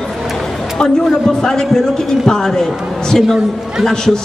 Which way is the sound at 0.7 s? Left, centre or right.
Centre.